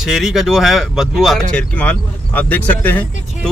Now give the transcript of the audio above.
छेरी का जो है बदबू आता है छेरकी महल, आप देख सकते हैं। तो।